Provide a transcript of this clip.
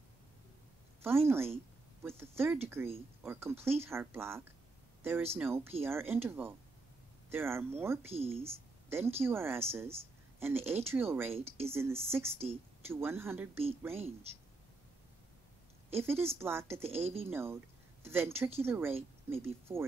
Finally, with the third degree or complete heart block, there is no PR interval. There are more Ps than QRSs, and the atrial rate is in the 60 to 100 beat range. If it is blocked at the AV node, the ventricular rate may be 40.